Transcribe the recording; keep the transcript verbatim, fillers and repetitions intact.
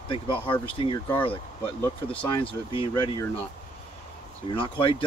Think about harvesting your garlic, but look for the signs of it being ready or not. So you're not quite done.